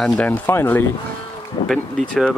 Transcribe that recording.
And then finally, Bentley Turbo.